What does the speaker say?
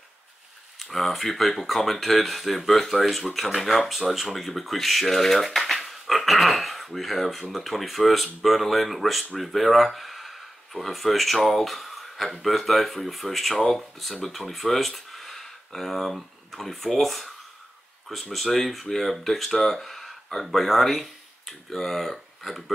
A few people commented their birthdays were coming up, so I just want to give a quick shout out. We have on the 21st, Bernalyn Rest Rivera for her first child. Happy birthday for your first child, December 21st. 24th, Christmas Eve, we have Dexter Agbayani. Happy